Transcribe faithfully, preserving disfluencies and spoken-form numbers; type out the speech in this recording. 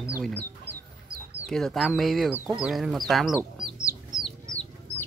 មួយហ្នឹងគេទៅតាមមេវាកគុកមកតាមលោក។